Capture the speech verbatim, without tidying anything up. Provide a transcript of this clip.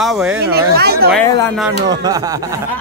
Ah, bueno. Eh. Hola, nano.